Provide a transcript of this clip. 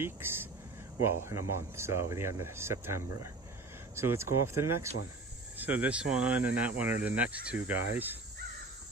Weeks. Well, in a month, so at the end of September. So let's go off to the next one. So this one and that one are the next two guys.